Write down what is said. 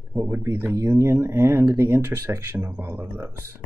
What would be the union and the intersection of all of those?